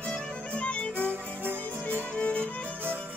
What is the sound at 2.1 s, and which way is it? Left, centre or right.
Music, left.